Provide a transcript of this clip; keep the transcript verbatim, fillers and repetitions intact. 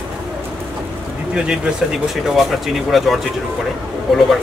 দ্বিতীয় যে ড্রেসটা দিব সেটাও আপনার চিনিগুড়া জর্জেটের উপরে অল ওভার।